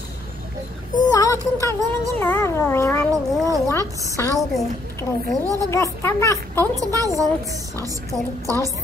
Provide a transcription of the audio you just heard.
E olha quem tá vindo de novo, é o amiguinho Yorkshire. Inclusive ele gostou bastante da gente, acho que ele quer.